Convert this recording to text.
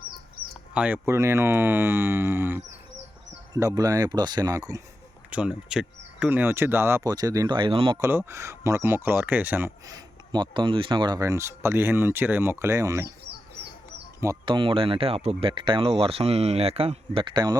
ఎప్పుడు నేను డబ్బులు అనేవి ఎప్పుడు వస్తాయి నాకు? చూడండి, చెట్టు నేను వచ్చి దాదాపు వచ్చి దీంట్లో 500 మొక్కలు మునక మొక్కల వరకే వేసాను. మొత్తం చూసినా కూడా ఫ్రెండ్స్ 15 నుంచి 20 మొక్కలే ఉన్నాయి. మొత్తం కూడా ఏంటంటే అప్పుడు బెట్ట టైంలో వర్షం లేక బెట్ట టైంలో.